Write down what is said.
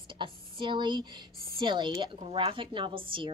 A silly, silly graphic novel series.